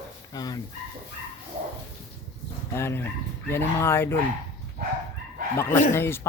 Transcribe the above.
Yan. Yan, yan yung mga idol. Baklas na yung.